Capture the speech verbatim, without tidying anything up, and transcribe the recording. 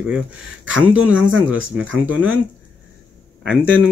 고요. 강도는 항상 그렇습니다. 강도는 안 되는.